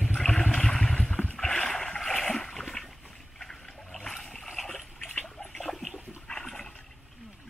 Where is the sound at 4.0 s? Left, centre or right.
Centre.